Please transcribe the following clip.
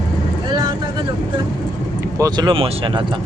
याला आता का झोपतं? पोचलो मोशन आता.